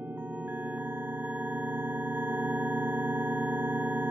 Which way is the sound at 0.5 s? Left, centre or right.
Right.